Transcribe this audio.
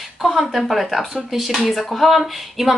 Kocham tę paletę, absolutnie się w niej zakochałam i mam